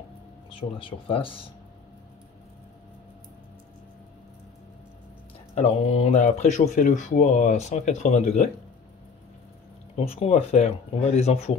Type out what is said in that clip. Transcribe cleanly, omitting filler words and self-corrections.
Sur la surface. Alors on a préchauffé le four à 180 degrés. Donc ce qu'on va faire, on va les enfourner.